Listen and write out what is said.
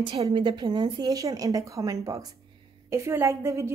Tell me the pronunciation in the comment box. If you like the video,